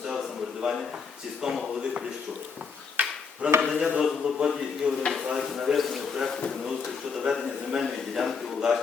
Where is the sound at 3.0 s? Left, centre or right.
Right.